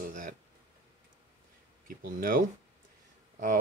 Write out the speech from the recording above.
that people know.